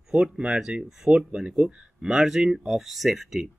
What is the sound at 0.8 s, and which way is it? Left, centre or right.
Speech, centre.